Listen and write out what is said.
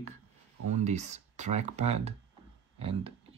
On this trackpad and